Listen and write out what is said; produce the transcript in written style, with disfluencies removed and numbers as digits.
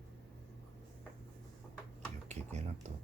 이렇게 또.